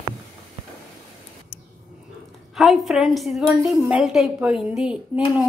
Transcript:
Hi friends, ఇదిగోండి melt అయిపోయింది. నేను